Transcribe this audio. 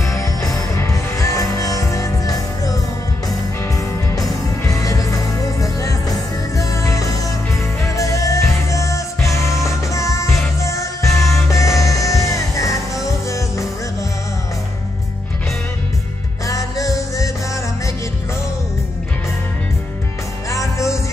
I know this is true. It is supposed to last a season, but it's so strong for so long. And God knows there's a river. God knows it, but I make it flow. God knows.